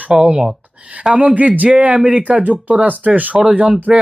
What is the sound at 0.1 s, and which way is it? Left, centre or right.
Speech, right.